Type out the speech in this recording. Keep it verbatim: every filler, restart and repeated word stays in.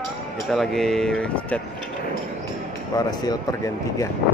Kita lagi cat Bara Silver Gen tiga.